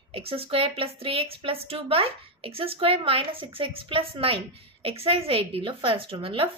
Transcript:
X square plus 3x plus 2 by x square minus 6x plus 9. Exercise 8Dలో first రోమన్లో.